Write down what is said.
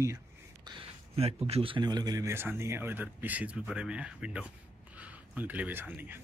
है। MacBook use करने वालों के लिए भी आसान नहीं है, और इधर पीसीज भी पड़े हुए हैं विंडो, उनके लिए भी आसान नहीं है।